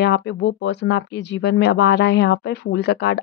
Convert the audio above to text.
यहाँ पे वो पर्सन आपके जीवन में अब आ रहा है। यहाँ पर फूल का कार्ड।